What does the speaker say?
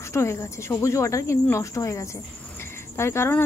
নষ্ট হয়ে গেছে, সবুজ ওয়াটার কিন্তু নষ্ট হয়ে গেছে। তার কারণ।